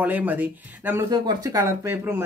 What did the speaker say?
മതി, നമ്മൾക്ക് കുറച്ച് കളർ പേപ്പറും.